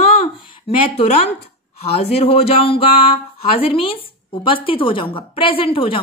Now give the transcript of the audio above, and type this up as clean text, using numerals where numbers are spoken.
मैं तुरंत हाजिर हो जाऊंगा। हाजिर मीन्स उपस्थित हो जाऊंगा, प्रेजेंट हो जाऊंगा।